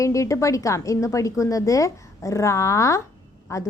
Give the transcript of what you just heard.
വേണ്ടിയിട്ട് പഠിക്കാം. ഇന്ന് പഠിക്കുന്നത് റാ.